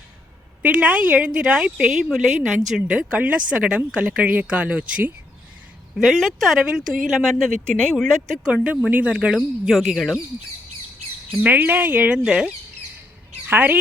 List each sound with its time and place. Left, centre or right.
0.6 s a woman's voice: centre
6.0 s a woman's voice: centre
6.6 s a woman's voice: centre
8.4 s speech: centre
11.3 s speech: right
13.5 s speech: right